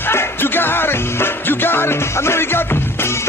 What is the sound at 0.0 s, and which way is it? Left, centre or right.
Music, left.